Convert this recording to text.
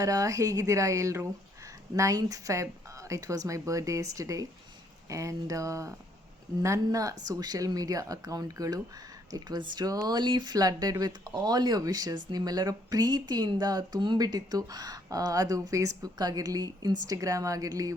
ಹೇಗಿದ್ದೀರಾ ಎಲ್ಲರೂ? 9th Feb, it was my birthday yesterday, and ನನ್ನ ಸೋಷಿಯಲ್ ಮೀಡಿಯಾ ಅಕೌಂಟ್ಗಳು, it was really flooded with all your wishes. ನಿಮ್ಮೆಲ್ಲರ ಪ್ರೀತಿಯಿಂದ ತುಂಬಿಟ್ಟಿತ್ತು. ಅದು ಫೇಸ್ಬುಕ್ ಆಗಿರಲಿ, ಇನ್ಸ್ಟಾಗ್ರಾಮ್ ಆಗಿರಲಿ.